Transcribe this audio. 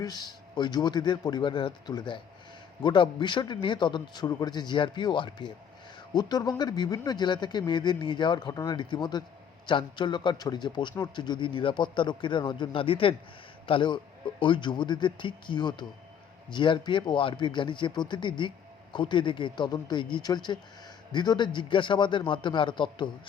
ওই যুবতীদের পরিবারের হাতে তুলে দেয়। গোটা বিষয়টি নিয়ে তদন্ত শুরু করেছে জিআরপি ও আরপিএফ। উত্তরবঙ্গের বিভিন্ন জেলা থেকে মেয়েদের নিয়ে যাওয়ার ঘটনা রীতিমতো চাঞ্চল্যকর ছড়িয়েছে। প্রশ্ন উঠছে, যদি নিরাপত্তা রক্ষীরা নজর না দিতেন তাহলে ওই যুবতীদের ঠিক কী হতো? জিআরপিএফ ও আরপিএফ জানিয়েছে, প্রতিটি দিক খতিয়ে দেখে তদন্ত এগিয়ে চলছে। ধৃতদের জিজ্ঞাসাবাদের মাধ্যমে আরও তথ্য।